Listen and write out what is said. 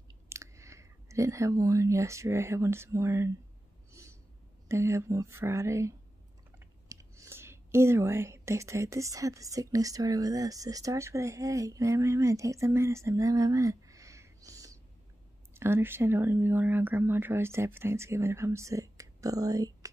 I didn't have one yesterday. I had one this morning. I think I have one Friday. Either way, they say this is how the sickness started with us. It starts with a headache. Man, man, man, take some medicine. Man, man, man. I understand I don't need to be going around Grandma Troy's dad for Thanksgiving if I'm sick, but like,